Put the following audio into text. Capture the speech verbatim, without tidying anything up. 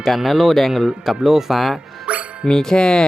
กันนะโล่แดงกับโล่ฟ้า มีแค่